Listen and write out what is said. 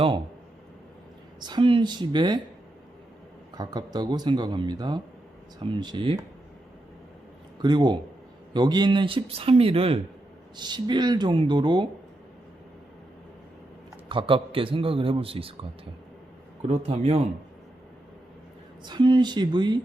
30에 가깝다고 생각합니다. 30. 그리고 여기 있는 13일을 10일 정도로 가깝게 생각을 해볼 수 있을 것 같아요. 그렇다면 30의